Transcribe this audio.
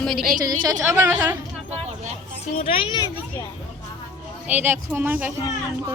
এদিকে চলে আবার। এই দেখো আমার কাকিমা।